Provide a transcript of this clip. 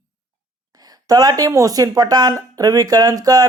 तलाठी मोहसिन पठाण, रवी करंजकर.